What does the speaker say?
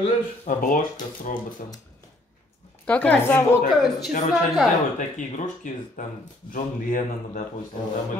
Обложка с роботом. Как его зовут? Сколько Короче, они делают такие игрушки, там, Джон Леннона, допустим, там,